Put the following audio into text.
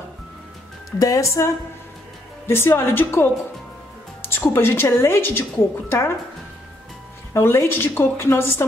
Desse óleo de coco. Desculpa, gente, é leite de coco, tá? É o leite de coco que nós estamos